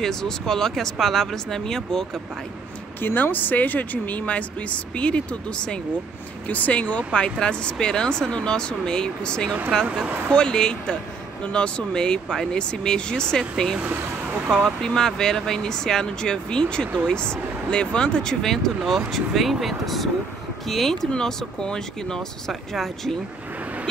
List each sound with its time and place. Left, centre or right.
0.0 s speech: centre
3.0 s speech: left; by 9.5 s centre
9.8 s speech: right
10.3 s speech: centre